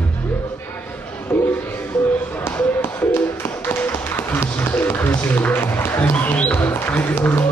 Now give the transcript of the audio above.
Appreciate it. Thank you for the.